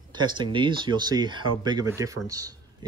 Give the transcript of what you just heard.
Testing these, you'll see how big of a difference.